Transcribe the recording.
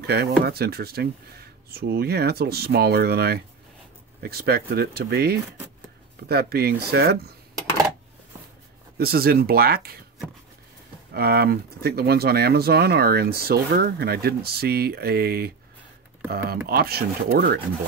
Okay, well, that's interesting. So yeah, it's a little smaller than I expected it to be. But that being said, this is in black. I think the ones on Amazon are in silver, and I didn't see a option to order it in black.